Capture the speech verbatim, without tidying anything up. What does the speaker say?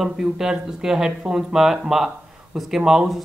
Computer, उसके headphones, मा, मा, उसके माउस।